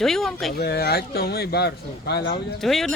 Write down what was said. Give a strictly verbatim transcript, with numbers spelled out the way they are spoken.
જોયું આમ કઈ? હવે આજ તો હું બહાર છું, કાલ આવજે. જોયું.